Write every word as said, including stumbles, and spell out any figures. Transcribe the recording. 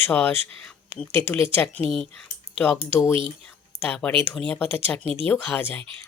Sauce, তেঁতুলের চাটনি, টক দই, তারপরে ধনিয়া পাতার চাটনি দিয়েও খাওয়া যায়।